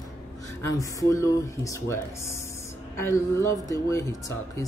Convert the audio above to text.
and follow his words. I love the way he talks.